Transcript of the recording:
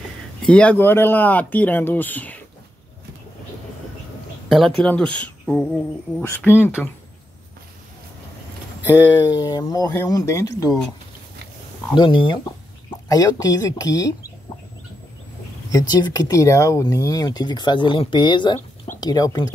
E agora ela tirando os pintos, morreu um dentro do ninho. Aí eu tive que tirar o ninho, tive que fazer limpeza, tirar o pinto.